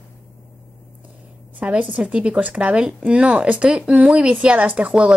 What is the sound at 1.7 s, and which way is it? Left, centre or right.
A woman's voice, right.